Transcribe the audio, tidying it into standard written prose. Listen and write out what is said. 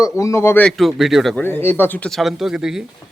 অন্যভাবে একটু ভিডিওটা করি। এই বাছুরটা ছাড়েন তো আগে দেখি।